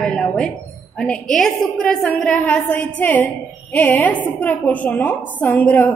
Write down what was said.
આવેલા હોય અને એ શુક્ર સંગ્રહાશય છે એ શુક્રકોષોનો સંગ્રહ.